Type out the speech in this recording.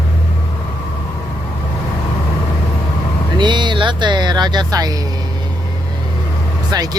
อันนี้แล้วแต่เราจะใส่ กิ